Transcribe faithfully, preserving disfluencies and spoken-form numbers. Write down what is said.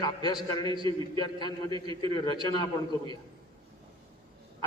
अभ्यास करण्याची विद्यार्थ्यांमध्ये काहीतरी रचना आपण करूया.